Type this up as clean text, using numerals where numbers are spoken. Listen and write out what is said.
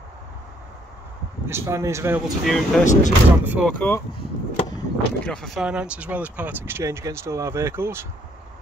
This van is available to view in person as it is on the forecourt. We can offer finance as well as part exchange against all our vehicles.